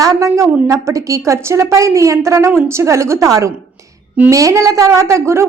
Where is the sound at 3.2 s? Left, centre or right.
Right.